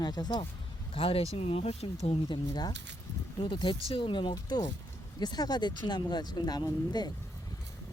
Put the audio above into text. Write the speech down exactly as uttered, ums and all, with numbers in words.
하셔서 가을에 심으면 훨씬 도움이 됩니다. 그리고 또 대추 묘목도 이게 사과 대추나무가 지금 남았는데.